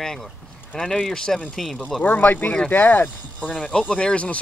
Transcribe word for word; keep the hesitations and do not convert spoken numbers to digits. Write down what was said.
Angler. And I know you're seventeen, but look. Or it might be your dad. We're gonna. Oh, look, there is an.